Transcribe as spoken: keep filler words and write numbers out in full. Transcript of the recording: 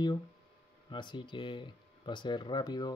Así que va a ser rápido.